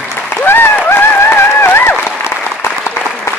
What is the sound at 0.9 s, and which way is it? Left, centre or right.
Run, left.